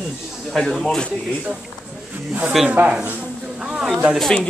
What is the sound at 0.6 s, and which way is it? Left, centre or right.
Speech, centre.